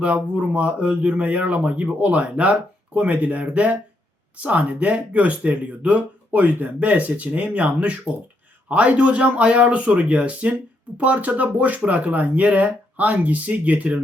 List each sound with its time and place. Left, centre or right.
0.0 s speech: right